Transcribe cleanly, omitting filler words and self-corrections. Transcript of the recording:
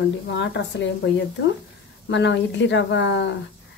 Water అసలు ఏం పోయొద్దు. మనం ఇడ్లీ రవ్వ.